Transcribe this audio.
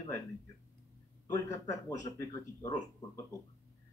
Мир. Только так можно прекратить рост турпотока.